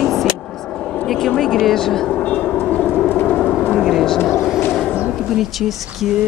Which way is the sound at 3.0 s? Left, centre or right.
Left.